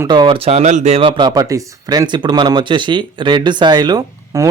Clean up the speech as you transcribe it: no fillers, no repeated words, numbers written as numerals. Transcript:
To our channel Deva properties. Friends, ఇప్పుడు మనం వచ్చేసి రెడ్ సాయిలు.